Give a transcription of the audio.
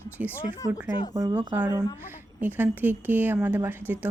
কিছু street food try করব, কারণ এখান থেকে আমাদের বাসা যেতে।